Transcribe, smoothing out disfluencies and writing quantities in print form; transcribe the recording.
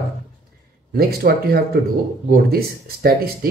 Next, what you have to do, go to this statistics.